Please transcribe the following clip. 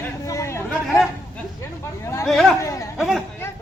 ಹುಡುಗಾಟ ಏ, ಹೇಳ. ಏ, ಮಾಡು.